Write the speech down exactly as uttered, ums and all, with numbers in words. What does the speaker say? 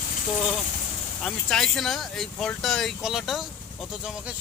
তো আমি চাইছি না এই ফলটা, এই কলাটা, অথচ আমাকে।